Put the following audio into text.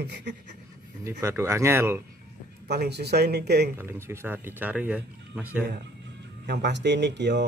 Ini batu angel. Paling susah ini, geng. Paling susah dicari ya, Mas ya. Yang pasti ini Kio.